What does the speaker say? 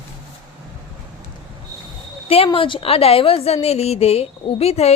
તેમજ આ ડાયવર્ઝનને લીધે ઊભી થયેલી.